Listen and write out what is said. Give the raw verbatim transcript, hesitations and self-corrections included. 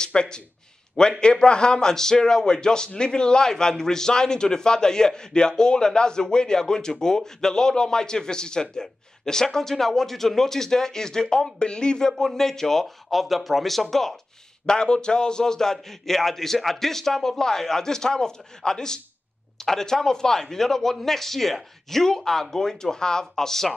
Expecting. When Abraham and Sarah were just living life and resigning to the fact that, yeah, they are old and that's the way they are going to go, the Lord Almighty visited them. The second thing I want you to notice there is the unbelievable nature of the promise of God. Bible tells us that at this time of life, at this time of, at this, at the time of life, in other words, next year, you are going to have a son.